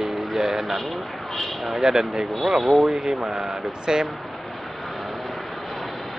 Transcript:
Về hình ảnh gia đình thì cũng rất là vui khi mà được xem.